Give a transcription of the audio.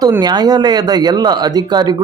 ನ್ಯಾಯಾಲಯದ ಎಲ್ಲ ಅಧಿಕಾರಿಗಳು.